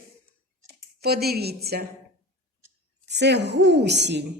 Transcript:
Подивіться, це гусінь.